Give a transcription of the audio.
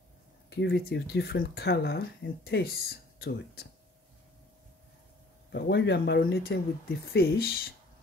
Give it a different color and taste to it. But when you are marinating with the fish,